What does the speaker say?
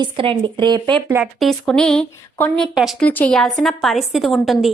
తీసుకురండి. రేపే బ్లడ్ తీసుకుని కొన్ని టెస్టులు చేయాల్సిన పరిస్థితి ఉంటుంది.